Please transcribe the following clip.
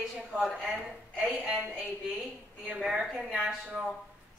Called ANAB, the American National